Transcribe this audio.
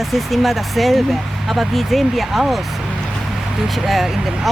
Das ist immer dasselbe. Aber wie sehen wir aus in dem